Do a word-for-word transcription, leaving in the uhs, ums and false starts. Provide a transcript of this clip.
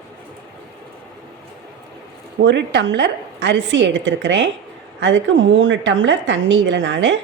ஒரு டம்ளர் அரிசி எடுத்திருக்கிறேன். அதுக்கு மூணு டம்ளர் தண்ணி இதில் நான்.